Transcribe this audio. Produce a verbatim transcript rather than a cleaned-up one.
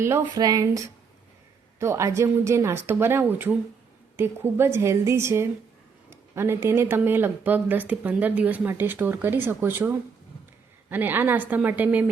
Hello friends, તો આજે હું જે નાસ્તો બનાવું છું તે ખૂબ જ હેલ્ધી છે અને તેને તમે લગભગ દસથી પંદર દિવસ માટે સ્ટોર કરી શકો છો. અને આ નાસ્તા માટે મેં